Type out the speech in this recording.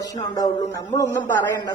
പ്രശ്നം ഉണ്ടാവുള്ളൂ. നമ്മളൊന്നും പറയണ്ട.